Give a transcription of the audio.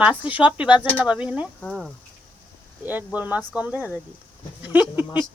মাছ কি সবটি বাজছেন না ভাবি হেনে? হ্যাঁ। এক বল মাছ কম দেখা যায় দি। মাছ।